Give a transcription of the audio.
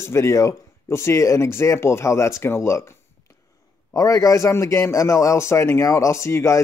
Video, you'll see an example of how that's going to look. Alright guys, I'm the Game MLL signing out. I'll see you guys.